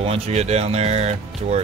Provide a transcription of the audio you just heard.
Once you get down there to where